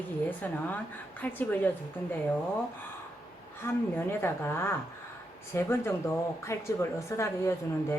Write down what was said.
위해서는 칼집을 이어줄 건데요. 한 면에다가 3번 정도 칼집을 어슷하게 이어주는데.